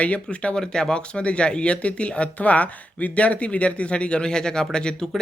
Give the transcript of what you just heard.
बाह्यपृष्ठावर त्या बॉक्समध्ये ज्या इयत्तेतील अथवा विद्यार्थी विद्यार्थीसाठी गणवेशाच्या कापडाचे तुकडे.